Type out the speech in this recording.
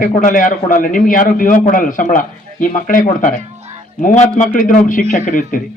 ಕೊಡಲ್ಲ, ಯಾರು ಕೊಡಲ್ಲ ನಿಮ್ಗೆ, ಯಾರು BO ಕೊಡಲ್ಲ ಸಂಬಳ, ಈ ಮಕ್ಕಳೇ ಕೊಡ್ತಾರೆ. 30 ಮಕ್ಕಳಿದ್ರೆ ಒಬ್ರು ಶಿಕ್ಷಕರು ಇರ್ತೀರಿ.